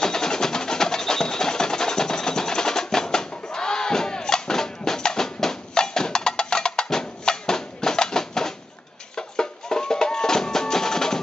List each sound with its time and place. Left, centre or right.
0.0 s music: centre